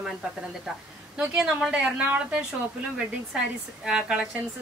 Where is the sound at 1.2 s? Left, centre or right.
Centre.